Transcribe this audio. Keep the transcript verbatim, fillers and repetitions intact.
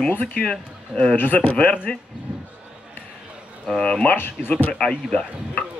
Музыки Джузеппе Верди, марш из оперы «Аида».